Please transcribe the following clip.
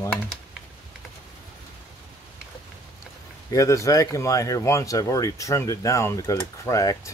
Line. Yeah, this vacuum line here, once I've already trimmed it down because it cracked.